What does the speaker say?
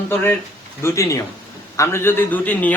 দুটি নিয়ম, আমরা যদি দুটি নিয়ম।